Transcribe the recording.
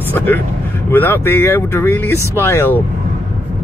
Without being able to really smile.